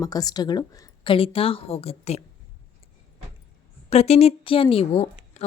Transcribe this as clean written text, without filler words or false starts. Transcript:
ಕಷ್ಟಗಳು ಕಳೀತಾ ಹೋಗುತ್ತೆ. ಪ್ರತಿನಿತ್ಯ ನೀವು.